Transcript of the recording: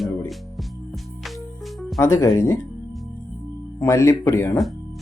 പൊടി. അത് കഴിഞ്ഞ് മല്ലിപ്പൊടിയാണ്.